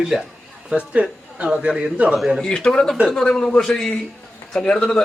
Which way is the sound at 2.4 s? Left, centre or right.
Centre.